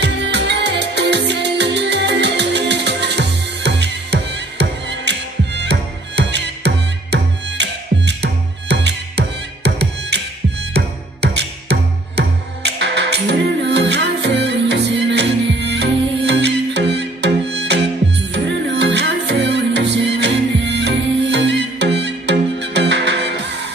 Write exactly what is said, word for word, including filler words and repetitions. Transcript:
You don't know how I feel when you say my name. You don't know how I feel when you say my name.